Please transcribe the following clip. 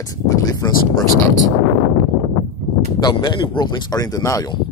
The deliverance works out. Now, many worldlings are in denial.